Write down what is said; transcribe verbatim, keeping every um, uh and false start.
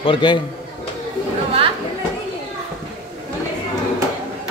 ¿Por qué? ¿No va?